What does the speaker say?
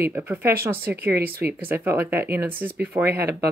A professional security sweep, because I felt like that, you know, this is before I had a bug.